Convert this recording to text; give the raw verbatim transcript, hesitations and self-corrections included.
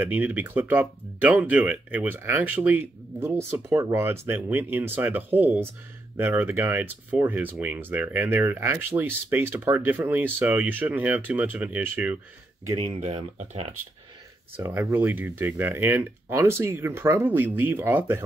That needed to be clipped off, don't do it. It was actually little support rods that went inside the holes that are the guides for his wings there. And they're actually spaced apart differently, so you shouldn't have too much of an issue getting them attached. So I really do dig that. And honestly, you can probably leave off the